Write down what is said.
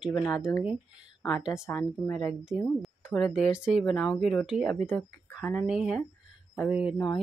बना दूँगी। आटा सान के मैं रख दी हूँ, थोड़ा देर से ही बनाऊँगी रोटी, अभी तो खाना नहीं है, अभी 9।